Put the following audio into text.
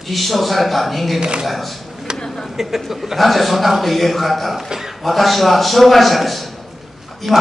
立証された人間でございます。なぜそんなこと言えるかって言ったら、私は障害者です。今。